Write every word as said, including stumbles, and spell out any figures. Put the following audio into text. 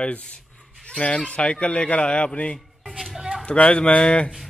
Guys Hasnain cycle लेकर आया अपनी। तो गाइस मैं।